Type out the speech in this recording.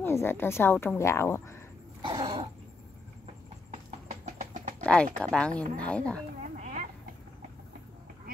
Sâu trong gạo. Đây các bạn nhìn thấy là.